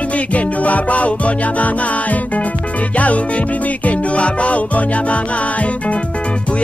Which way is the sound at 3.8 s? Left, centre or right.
Left.